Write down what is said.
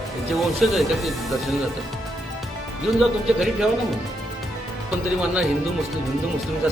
त्यांचे वंशज आहे का ते दर्शन जातात? घेऊन जा, तुमच्या घरी ठेवा ना. मग कोणतरी म्हणणार हिंदू मुस्लिम, हिंदू मुस्लिमचा.